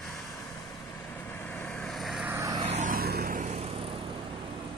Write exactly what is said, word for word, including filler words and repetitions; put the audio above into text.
(no speech)